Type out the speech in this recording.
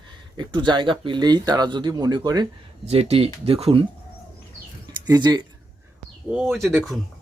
একটু জায়গা পেলেই তারা যদি মনে করে যে এটি দেখুন, এই যে ওই যে দেখুন।